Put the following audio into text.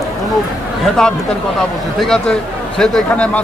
কোনো ভেদাভেদের কথা বলছে, ঠিক আছে, সে তো এখানে।